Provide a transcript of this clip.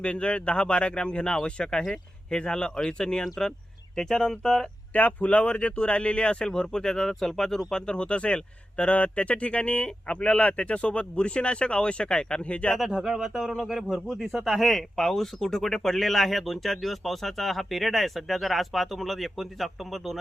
Benzoate 10-12 gram घेणं आवश्यक आहे. हे झालं अळीचं नियंत्रण. त्याच्यानंतर त्या फुलावर जे तूर आलेली असेल भरपूर, त्याचा चलपाचं रूपांतर होत असेल तर त्याच्या ठिकाणी आपल्याला त्याच्यासोबत बुरशीनाशक आवश्यक आहे. कारण हे जे आता ढगाळ वातावरण वगैरे भरपूर दिसत आहे, पाऊस कुठे कुठे पडलेला आहे, 2-4 दिवस पावसाचा हा पिरियड आहे. सध्या जर आज पाहतो म्हटलं तर 29 ऑक्टोबर.